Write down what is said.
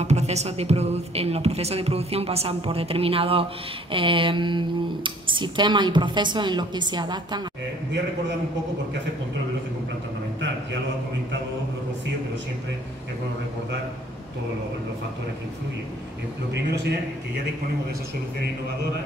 En los procesos de producción pasan por determinados sistemas y procesos en los que se adaptan. Voy a recordar un poco por qué hacer control biológico en planta ornamental. Ya lo ha comentado Rocío, pero siempre es bueno recordar todos los factores que influyen. Lo primero sería que ya disponemos de esas soluciones innovadoras.